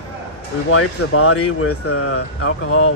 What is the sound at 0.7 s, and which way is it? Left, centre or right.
Speech, left.